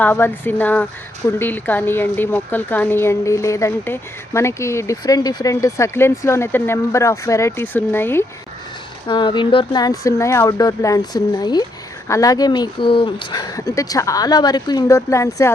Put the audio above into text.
కావాల్సిన కుండీలు కానివ్వండి, మొక్కలు కానివ్వండి, లేదంటే మనకి different different సక్లెన్స్లోనైతే number of varieties ఉన్నాయి. విండోర్ ప్లాంట్స్ ఉన్నాయి, అవుట్డోర్ ప్లాంట్స్ ఉన్నాయి. అలాగే మీకు అంటే చాలా వరకు ఇండోర్ ప్లాంట్సే.